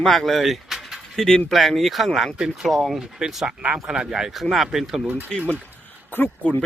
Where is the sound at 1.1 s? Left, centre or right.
Centre.